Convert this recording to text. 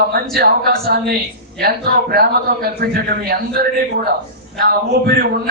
మంచి అవకాశాన్ని ఎంతో ప్రేమతో కల్పించడం మీ అందరినీ కూడా నా ఊపిరి ఉన్న.